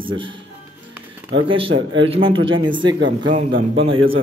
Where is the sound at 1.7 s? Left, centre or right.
Right.